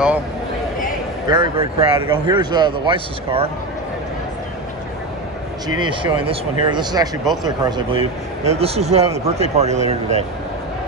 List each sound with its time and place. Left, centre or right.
1.2 s speech: centre
5.8 s speech: centre